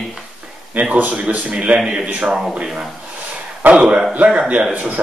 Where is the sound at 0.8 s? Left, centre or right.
Right.